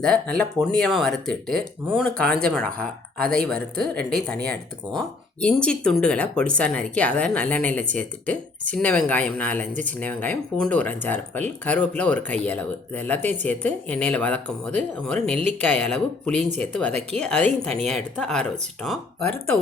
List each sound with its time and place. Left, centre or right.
0.0 s speech: centre
16.3 s speech: right
16.6 s speech: centre